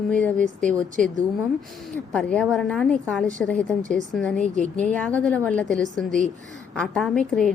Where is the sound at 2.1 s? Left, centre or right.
Centre.